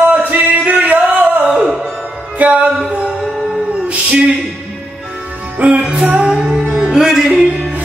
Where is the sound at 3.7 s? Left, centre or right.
Right.